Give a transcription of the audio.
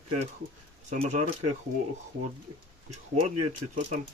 Zamrażarkę chłodnie, czy co tam.